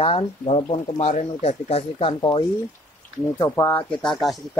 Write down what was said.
Walaupun kemarin udah dikasihkan koi, ini coba kita kasih.